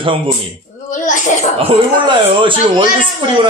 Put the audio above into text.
사용봉이? 몰라요. 아, 왜 몰라요? 지금 월드 스프링으로.